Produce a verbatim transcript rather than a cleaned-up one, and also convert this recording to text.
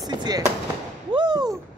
Sit here. Woo!